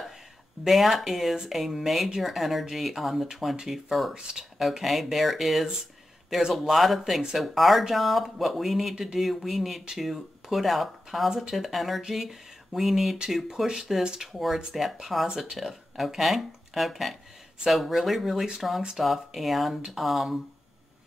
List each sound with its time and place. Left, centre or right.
0.7 s speech: centre
4.1 s speech: centre
4.6 s speech: centre
14.3 s speech: centre
15.2 s speech: centre